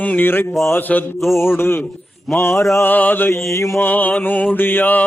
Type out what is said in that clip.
நிறை பாசத்தோடு மாறாத ஈமானோடு யா.